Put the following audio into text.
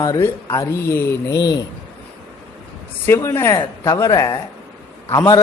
அறியேனே. சிவனை தவிர அமர.